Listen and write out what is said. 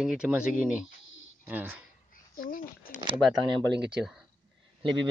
Tinggi cuma segini. Nah, ini batangnya yang paling kecil. Lebih.